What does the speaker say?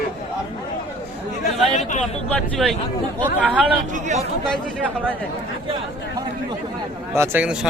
বাচ্চা কিন্তু।